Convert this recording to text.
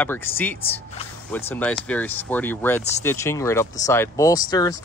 Fabric seats with some nice, very sporty red stitching right up the side bolsters.